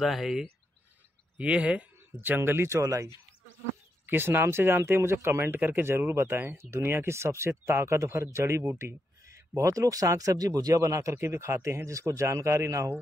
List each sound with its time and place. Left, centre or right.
0.0 s speech: centre
1.4 s speech: centre; by 3.1 s right
4.0 s speech: right